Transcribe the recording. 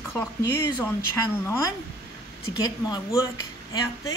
O'clock News on Channel 9 to get my work out there.